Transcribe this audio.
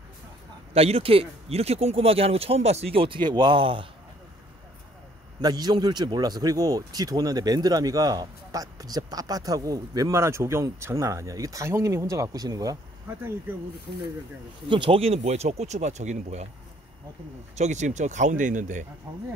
나 이렇게 꼼꼼하게 하는 거 처음 봤어. 이게 어떻게, 와. 나 이 정도일 줄 몰랐어. 그리고 뒤 도는데 맨드라미가 진짜 빳빳하고 웬만한 조경 장난 아니야. 이게 다 형님이 혼자 가꾸시는 거야? 하여튼 이렇게 우리 동네에. 그럼 저기는 뭐야? 저 고추밭 저기는 뭐야? 어떤 거? 저기 지금 저 가운데 있는데. 아, 저기?